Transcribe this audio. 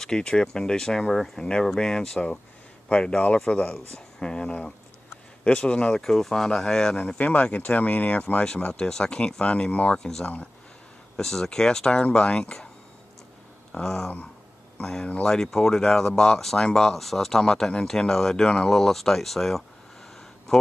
Ski trip in December and never been, so paid $1 for those. And this was another cool find I had, and if anybody can tell me any information about this, I can't find any markings on it. This is a cast iron bank, and the lady pulled it out of the box, same box. I was talking about that Nintendo. They're doing a little estate sale.